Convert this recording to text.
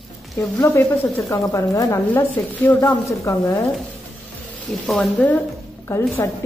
எவ்வளோ பேப்பர்ஸ் வச்சுருக்காங்க பாருங்கள், நல்லா செக்யூர்டாக அமைச்சிருக்காங்க. இப்போ வந்து கல் சட்டி.